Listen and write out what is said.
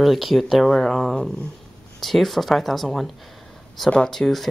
Really cute. There were 2 for 5,000 won, so about 250.